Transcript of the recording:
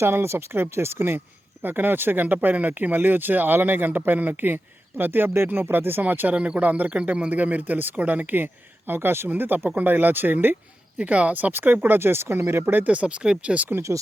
ఛానల్ను సబ్స్క్రైబ్ చేసుకుని పక్కనే వచ్చే గంట పైన నొక్కి, మళ్ళీ వచ్చే ఆలనే గంట పైన నొక్కి ప్రతి అప్డేట్ను, ప్రతి సమాచారాన్ని కూడా అందరికంటే ముందుగా మీరు తెలుసుకోవడానికి అవకాశం ఉంది. తప్పకుండా ఇలా చేయండి. ఇక సబ్స్క్రైబ్ కూడా చేసుకోండి. మీరు ఎప్పుడైతే సబ్స్క్రైబ్ చేసుకుని